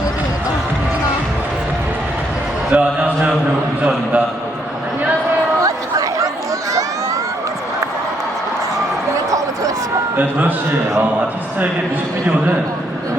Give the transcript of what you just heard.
네, 안녕하세요. 배우 김재원입니다. 안녕하세요. 네, 도현 씨, 아티스트에게 뮤직비디오는